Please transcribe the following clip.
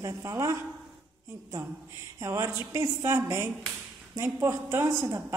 Vai falar? Então, é hora de pensar bem na importância da